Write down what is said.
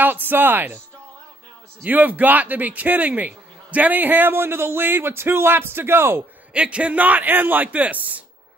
Outside. You have got to be kidding me. Denny Hamlin to the lead with 2 laps to go. It cannot end like this.